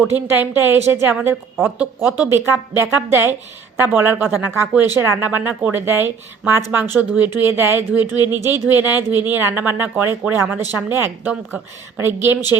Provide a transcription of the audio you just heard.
কঠিন টাইমটা এসে যে আমাদের কত ব্যাকআপ দেয় তা বলার কথা না। কাকু এসে রান্নাবান্না করে দেয়, মাছ মাংস ধুয়ে টুয়ে দেয়, ধুয়ে টুয়ে নিজেই ধুয়ে নেয়, ধুয়ে নিয়ে রান্নাবান্না করে করে আমাদের সামনে একদম মানে গেম শেষ।